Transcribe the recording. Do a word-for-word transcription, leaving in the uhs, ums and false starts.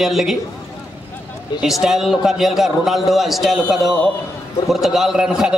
लगी स्टाइल का नेल का रोनाल्डो स्टाइल का दो पुर्तगाल रन का।